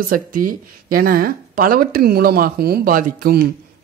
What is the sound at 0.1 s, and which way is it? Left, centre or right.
Speech, right.